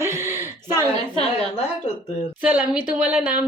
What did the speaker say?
सांगा सांगा. नाही आठवत तर. चला, मी तुम्हाला नाम.